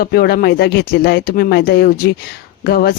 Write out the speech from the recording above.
Cup एवढा मैदा घेतलेला आहे. तुम्ही मैदाऐवजी गव्हाचं.